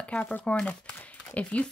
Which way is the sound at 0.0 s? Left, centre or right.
Left.